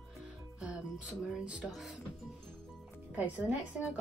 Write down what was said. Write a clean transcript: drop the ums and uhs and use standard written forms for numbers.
summer and stuff. Okay, so the next thing I got